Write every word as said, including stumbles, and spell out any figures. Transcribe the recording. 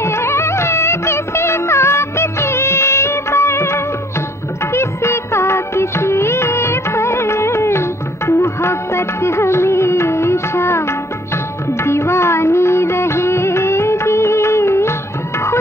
किसी का किसी पर, किसी का किसी पर मोहब्बत हमेशा दीवानी रहेगी।